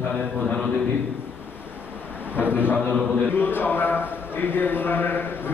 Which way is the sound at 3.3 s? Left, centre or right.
Left.